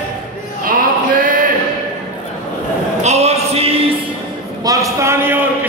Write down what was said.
आपने ओवरसीज पाकिस्तानी और।